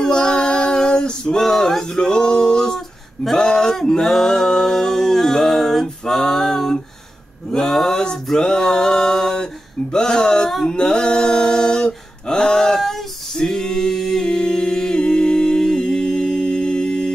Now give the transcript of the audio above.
Once was lost, but now I'm found. Was blind, but now I see.